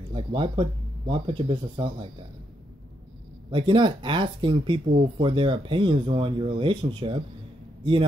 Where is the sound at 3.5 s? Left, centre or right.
Centre.